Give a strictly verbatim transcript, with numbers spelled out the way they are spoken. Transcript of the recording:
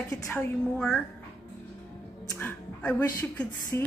I could tell you more. I wish you could see.